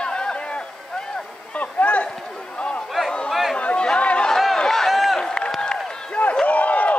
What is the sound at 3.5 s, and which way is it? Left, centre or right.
Chatter, left.